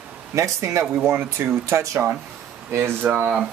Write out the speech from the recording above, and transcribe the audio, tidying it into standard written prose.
Next thing that we wanted to touch on is